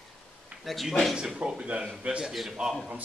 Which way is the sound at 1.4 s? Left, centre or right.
Right.